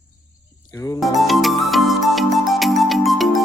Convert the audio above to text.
Runo.